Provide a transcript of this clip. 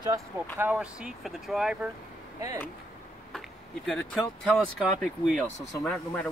Adjustable power seat for the driver, and you've got a tilt telescopic wheel, so no matter